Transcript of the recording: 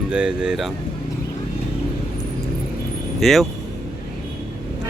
જય જય રામ. દેવ.